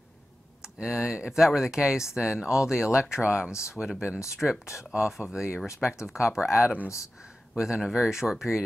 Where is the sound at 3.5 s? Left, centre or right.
Left.